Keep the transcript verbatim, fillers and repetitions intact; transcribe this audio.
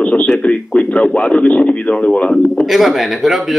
Sono sempre quei tre o quattro che si dividono le volate. E va bene, però bisogna